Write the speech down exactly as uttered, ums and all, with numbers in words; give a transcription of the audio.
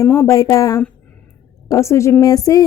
ఏమో బయట కసు జిమ్మేసి.